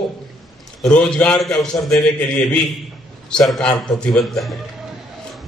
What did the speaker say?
रोजगार के अवसर देने के लिए भी सरकार प्रतिबद्ध है।